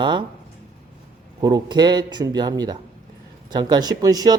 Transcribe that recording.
그렇게 준비합니다. 잠깐 10분 쉬었.